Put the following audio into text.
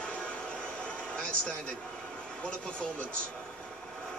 Outstanding. What a performance.